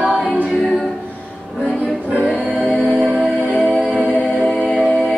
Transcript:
You when you pray.